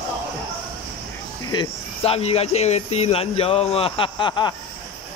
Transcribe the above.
32架車佢癲撚咗啊嘛！